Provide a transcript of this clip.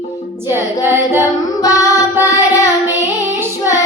Jagadamba Parameshwari.